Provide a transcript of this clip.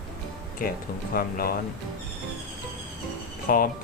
แกะถุงความร้อน พร้อม